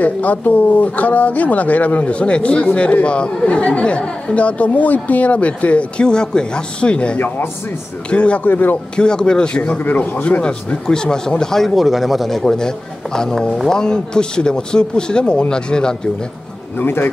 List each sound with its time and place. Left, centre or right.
0.0 s speech: left
8.5 s a man's voice: left
8.9 s speech: centre
9.8 s a man's voice: left
10.4 s speech: centre
16.7 s a man's voice: left